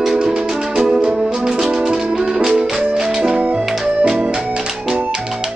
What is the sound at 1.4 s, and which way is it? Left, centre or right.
Music, centre.